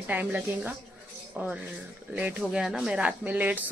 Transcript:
Time लगेगा और late हो गया ना, मैं रात में लेट।